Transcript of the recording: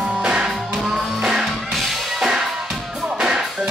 Come on.